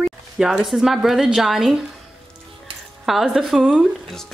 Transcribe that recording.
You all, this is my brother Johnny. How's the food? It's